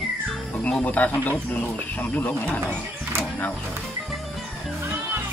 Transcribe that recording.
Pag mubutasan daw, dun sa dulong, yan. Oh, nauso.